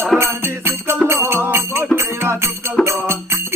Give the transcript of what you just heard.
అలాంటి సుక్కల్లో కోటి వేల సుక్కల్లో.